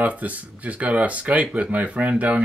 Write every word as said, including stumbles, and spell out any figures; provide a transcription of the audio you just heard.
Off this, just got off Skype with my friend down.